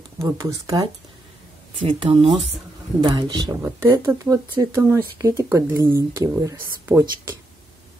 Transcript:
выпускать цветонос дальше. Вот этот вот цветоносик, видите, какой длинненький вырос с почки.